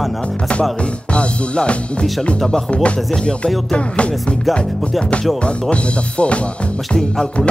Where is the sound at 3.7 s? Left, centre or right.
Left.